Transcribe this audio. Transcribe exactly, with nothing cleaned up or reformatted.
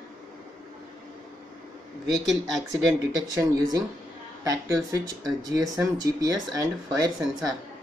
Vehicle accident detection using tactile switch, G S M, G P S and fire sensor.